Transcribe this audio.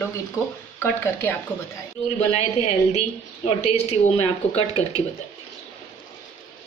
लोग इनको कट करके आपको बताएं। रोल बनाए थे हेल्दी और टेस्टी, वो मैं आपको कट करके बताती हूँ।